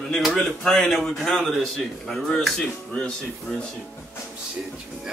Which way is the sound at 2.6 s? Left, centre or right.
Centre.